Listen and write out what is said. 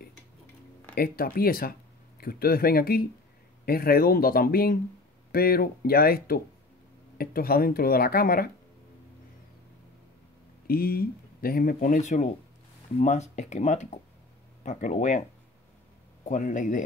Esta pieza que ustedes ven aquí es redonda también, pero ya esto es adentro de la cámara. Y déjenme ponérselo más esquemático para que lo vean cuál es la idea.